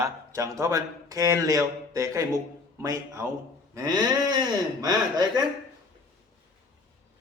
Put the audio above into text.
ช่างท็อปมันแค้นเร็วแต่ไข่มุกไม่เอาแหม มาได้กัน